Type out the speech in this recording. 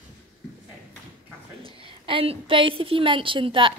Okay, Catherine. Both of you mentioned that